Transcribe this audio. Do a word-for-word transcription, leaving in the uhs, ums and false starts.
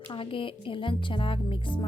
ಹಾಗೆ ಎಲ್ಲ ಚೆನ್ನಾಗಿ ಮಿಕ್ಸ್.